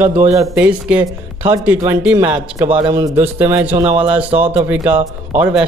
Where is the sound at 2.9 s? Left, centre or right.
Centre.